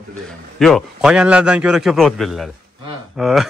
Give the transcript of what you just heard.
Yo'q, qolganlardan ko'ra ko'proq o't beriladi. Ha.